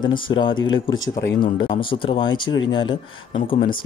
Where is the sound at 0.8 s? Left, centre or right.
Left.